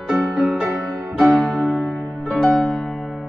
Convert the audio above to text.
(no speech)